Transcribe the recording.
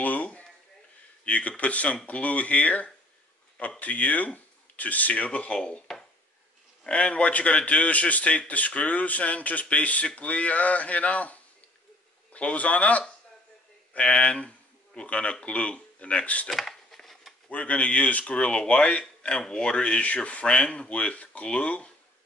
Glue. You could put some glue here, up to you, to seal the hole. And what you're going to do is just take the screws and just basically, you know, close on up. And we're going to glue the next step. We're going to use Gorilla White, and water is your friend with glue.